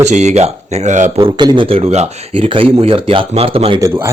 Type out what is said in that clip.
ചെയ്യുക, പൊറുക്കലിനെ തേടുക, ഇരു കൈയും ഉയർത്തി ആത്മാർത്ഥമായിട്ട് ദുആ.